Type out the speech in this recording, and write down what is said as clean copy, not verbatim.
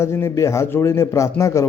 માતાજીને બે હાથ જોડીને પ્રાર્થના કરવા.